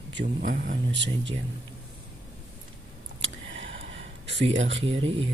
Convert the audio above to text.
Jum'ah anu sejen. Fi akhiri.